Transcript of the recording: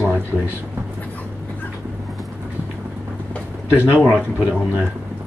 Slide, please. There's nowhere I can put it on there.